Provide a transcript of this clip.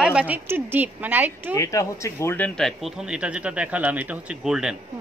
But একটু deep, মানে আরেকটু। এটা হচ্ছে গোল্ডেন টাইপ। প্রথম এটা যেটা দেখালাম এটা হচ্ছে গোল্ডেন।